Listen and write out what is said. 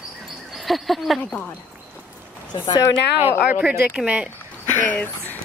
Oh my god. So now our predicament is.